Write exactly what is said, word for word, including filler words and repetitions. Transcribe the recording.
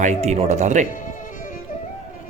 ಮಾಹಿತಿ ನೋಡೋದಾದರೆ.